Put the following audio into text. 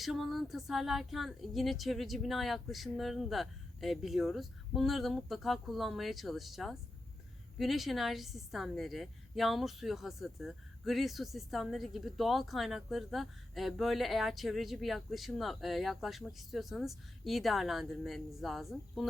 Yaşam alanı tasarlarken yine çevreci bina yaklaşımlarını da biliyoruz. Bunları da mutlaka kullanmaya çalışacağız. Güneş enerji sistemleri, yağmur suyu hasadı, gri su sistemleri gibi doğal kaynakları da böyle eğer çevreci bir yaklaşımla yaklaşmak istiyorsanız iyi değerlendirmeniz lazım. Bunları